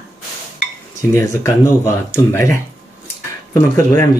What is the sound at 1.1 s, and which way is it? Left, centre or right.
Speech, centre.